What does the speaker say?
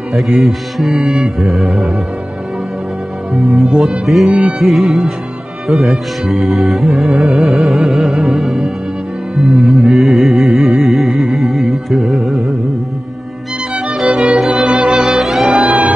Egészséget, nyugodt békés öregséget néked.